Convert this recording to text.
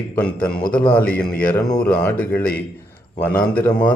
மேய்ப்பன் தன் முதலாளியின் 200 ஆடுகளை வனாந்திரமான.